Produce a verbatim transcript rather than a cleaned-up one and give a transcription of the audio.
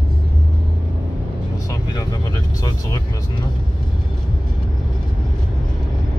Das auch wieder, wenn wir durch den Zoll zurück müssen, ne?